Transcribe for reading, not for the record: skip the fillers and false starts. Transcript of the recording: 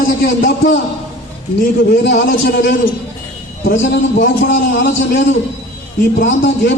రాజకీయం తప్ప నీకు వేరే ఆలోచన లేదు. ప్రజలను బాగుపడాలనే ఆలోచన లేదు. ఈ ప్రాంతానికి.